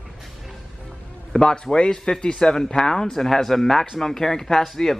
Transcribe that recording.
The box weighs 57 pounds and has a maximum carrying capacity of